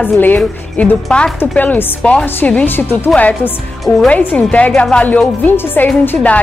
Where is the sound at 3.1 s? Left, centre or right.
Left.